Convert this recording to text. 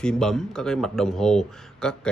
Phím bấm, các cái mặt đồng hồ, các cái.